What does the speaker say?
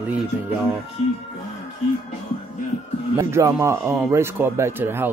Leaving, y'all. Let me drive my race car back to the house.